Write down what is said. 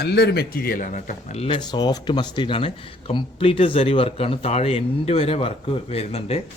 നല്ലൊരു മെറ്റീരിയലാണ് കേട്ടോ. നല്ല സോഫ്റ്റ് മസ്ലിനാണ്. കംപ്ലീറ്റ് സെറി വർക്കാണ്. താഴെ എൻഡ് വരെ വർക്ക് വരുന്നുണ്ട്.